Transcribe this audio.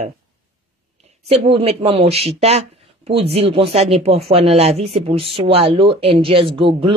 Se pou met manman w chita, pou di l konsa gen pafwa nan lavi, se pou l swallow and just go glou.